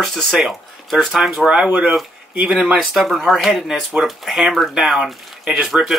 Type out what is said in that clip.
To sail. There's times where I would have, even in my stubborn hard-headedness, would have hammered down and just ripped it.